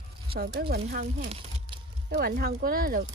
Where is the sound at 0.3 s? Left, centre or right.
Right.